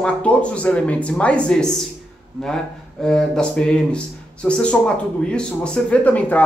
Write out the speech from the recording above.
Todos os elementos, e mais esse, né, das PMs, se você somar tudo isso, você vê também